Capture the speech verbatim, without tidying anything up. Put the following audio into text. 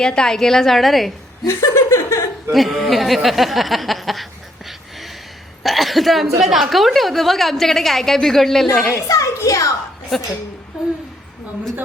आता ऐकायला जाणार आहे. तर आम्ही तुला दाखवून ठेवतो बघ आमच्याकडे काय काय बिघडलेलं आहे. अमृता.